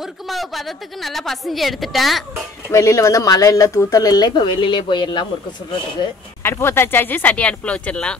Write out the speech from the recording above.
முறுக்கு மாவு பதத்துக்கு நல்லா பசஞ்சு எடுத்துட்டேன். வெளியில வந்து மழை இல்லை, தூத்தல் இல்லை. இப்போ வெளியிலே போயிடலாம் முறுக்கு சுடுறதுக்கு. அடுப்பு வச்சாச்சு, சட்டி அடுப்புல வச்சிடலாம்.